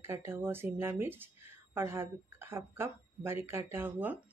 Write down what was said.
काटा हुआ शिमला मिर्च और हाफ कप बारीक काटा हुआ।